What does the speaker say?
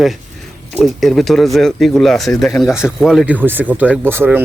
এর ভিতরে যে এগুলো আছে দেখেন গাছের কোয়ালিটি হয়েছে কত এক বছরের।